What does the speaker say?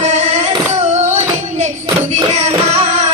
റസൂലിന്റെ സുദിനമാ.